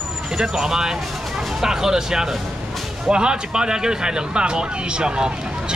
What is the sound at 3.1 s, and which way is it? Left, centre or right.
Speech, right.